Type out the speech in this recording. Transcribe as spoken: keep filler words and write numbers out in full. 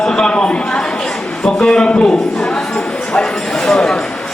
Boggavarapu.